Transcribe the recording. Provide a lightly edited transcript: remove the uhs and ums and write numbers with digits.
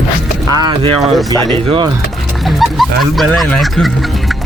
આ છે અમારું બેડી, જો હાલ બનાવી નાખ્યું.